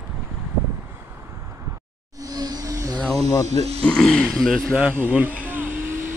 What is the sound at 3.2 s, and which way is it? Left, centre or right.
Speech, left.